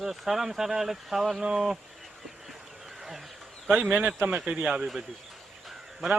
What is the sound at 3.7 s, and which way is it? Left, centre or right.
Speech, right.